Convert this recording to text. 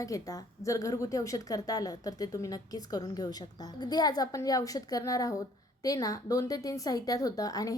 घेता जर घरगुती औषध करता आलं तर ते तुम्ही नक्कीच करून घेऊ शकता. अगदी आज आपण जे औषध करणार आहोत ते ना 2 ते 3 साहित्यात होतं आणि.